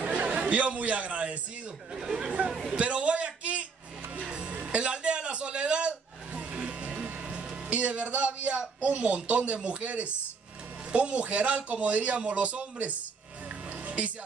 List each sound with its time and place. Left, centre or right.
0.0 s a sound: right
2.0 s speech: centre
2.8 s a sound: right
4.3 s music: right
7.7 s a man's voice: right
13.7 s music: right